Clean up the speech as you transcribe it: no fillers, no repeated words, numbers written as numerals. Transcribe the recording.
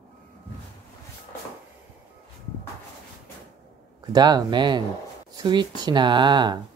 그 다음엔 스위치나